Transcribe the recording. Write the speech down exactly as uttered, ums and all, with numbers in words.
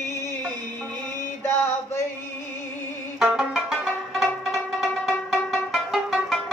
دا بئی۔